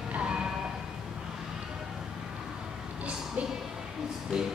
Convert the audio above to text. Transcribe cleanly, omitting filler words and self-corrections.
It's big. It's big.